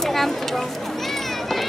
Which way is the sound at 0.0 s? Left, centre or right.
Centre.